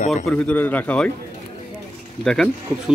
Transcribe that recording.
বরফের ভিতরে রাখা হয়। দেখেন খুব সুন্দর।